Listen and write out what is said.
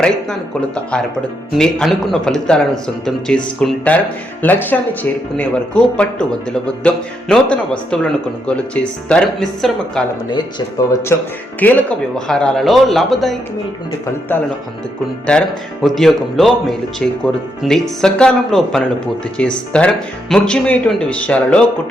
ప్రయత్నానుకూలత ఏర్పడుతుంది. అనుకున్న ఫలితాలను సొంతం చేసుకుంటారు. లక్ష్యాన్ని చేరుకునే వరకు పట్టు వదలవద్దు. నూతన వస్తువులను కొనుగోలు చేస్తారు. మిశ్రమ కాలమనే చెప్పవచ్చు. కీలక వ్యవహారాలలో లాభదాయకమైనటువంటి ఫలితాలను అందుకుంటారు. ఉద్యోగంలో మేలు చేకూరుతుంది. సకాలంలో పనులు పూర్తి చేస్తారు. ముఖ్యమైనటువంటి విషయాలలో.